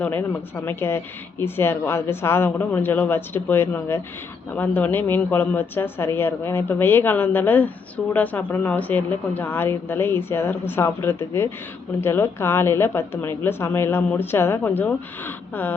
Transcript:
உடனே நமக்கு சமைக்க ஈஸியாக இருக்கும். அதில் சாதம் கூட முடிஞ்ச அளவு வச்சுட்டு போயிடணுங்க. வந்தோடனே மீன் குழம்பு வச்சா சரியாக இருக்கும். ஏன்னா இப்போ வெய்ய காலம் இருந்தாலும் சூடாக சாப்பிடணும்னு அவசியம் இல்லை. கொஞ்சம் ஆறி இருந்தாலே ஈஸியாக தான் இருக்கும் சாப்பிட்றதுக்கு. முடிஞ்ச அளவு காலையில் 10 மணிக்குள்ளே சமையல்லாம் முடித்தா தான் கொஞ்சம்.